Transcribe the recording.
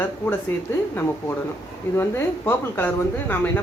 கூட சேர்த்து நம்ம போடணும். இது வந்து பர்பிள் கலர் வந்து நாம் என்ன